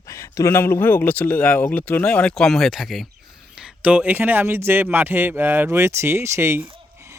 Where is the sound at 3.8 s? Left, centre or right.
Right.